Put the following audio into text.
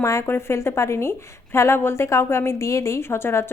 মায়া করে ফেলতে পারিনি। ফেলা বলতে কাউকে আমি দিয়ে দিই সচরাচর।